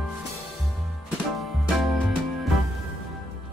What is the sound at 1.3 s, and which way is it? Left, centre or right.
Music, centre.